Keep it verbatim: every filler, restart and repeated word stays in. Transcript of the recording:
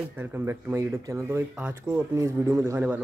Welcome back to my YouTube channel. तो भाई आज को अपनी इस वीडियो में दिखाने वाला हूँ।